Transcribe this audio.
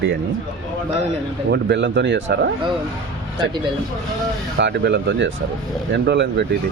అని. బాగుంది అన్న. ఓన్లీ బెల్లంతోనే చేస్తారా? తాటి బెల్లం. తాటి బెల్లంతో చేస్తారు. ఎన్ని రోజులు అయింది పెట్టి ఇది?